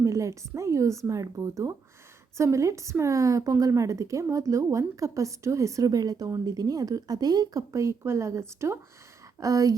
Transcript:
ಮಿಲೆಟ್ಸ್ನ use ಮಾಡ್ಬೋದು. So millets pongal ಮಾಡೋದಕ್ಕೆ ಮೊದಲು 1 ಕಪ್ಪಷ್ಟು ಹೆಸರುಬೇಳೆ ತೊಗೊಂಡಿದ್ದೀನಿ. ಅದು ಅದೇ ಕಪ್ಪ ಈಕ್ವಲ್ ಆಗೋಷ್ಟು.